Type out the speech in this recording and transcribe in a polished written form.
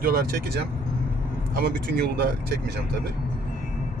Videolar çekeceğim. Ama bütün yolda çekmeyeceğim tabi.